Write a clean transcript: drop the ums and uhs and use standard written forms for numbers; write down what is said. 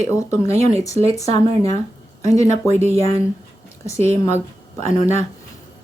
Autumn ngayon, it's late summer na. Ay, hindi na pwede yan. Kasi ano na.